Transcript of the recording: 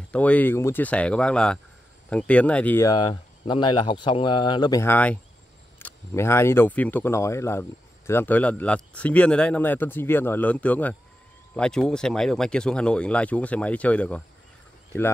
Tôi cũng muốn chia sẻ các bác là thằng Tiến này thì năm nay là học xong lớp 12. 12 như đầu phim tôi có nói là thời gian tới là sinh viên rồi đấy, năm nay là tân sinh viên rồi, lớn tướng rồi. Lai chú xe máy được, mai kia xuống Hà Nội lai chú xe máy đi chơi được rồi. Thì là.